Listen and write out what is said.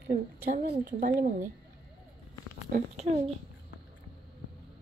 좀 짜면 좀 빨리 먹네. 응, 조용히.